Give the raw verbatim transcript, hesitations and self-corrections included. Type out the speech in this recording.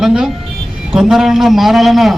కొందరన్నా మారాలన్న.